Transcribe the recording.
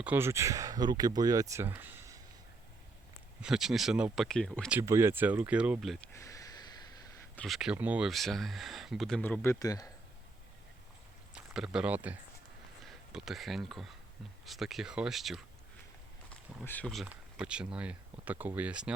Кажуть, руки бояться. Точніше, навпаки, очі бояться, а руки роблять. Трошки обмовився. Будемо робити, прибирати потихеньку. Ну, з таких хащів. Ось вже починає отако виясняти.